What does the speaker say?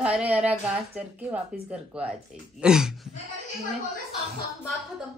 हरे हरा घास चर के वापस घर को आ जाएगी। बात खत्म।